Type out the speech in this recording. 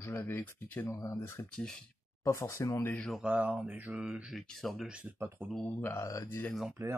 Je l'avais expliqué dans un descriptif, pas forcément des jeux rares, des jeux qui sortent de je sais pas trop d'où, à 10 exemplaires.